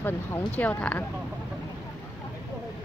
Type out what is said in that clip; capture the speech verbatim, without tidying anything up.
粉红教堂。